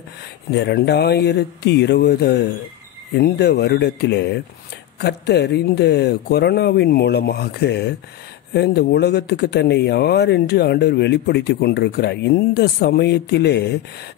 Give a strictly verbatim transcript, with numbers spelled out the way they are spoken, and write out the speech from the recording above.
இந்த ரெண்டாயிரத்தி இருபது இந்த வருடத்திலே கர்த்தர் இந்த கொரோனாவின் மூலமாக இந்த உலகத்துக்கு தன்னை யார் என்று ஆண்டவர் வெளிப்படுத்தி கொண்டிருக்கிறார். இந்த சமயத்திலே.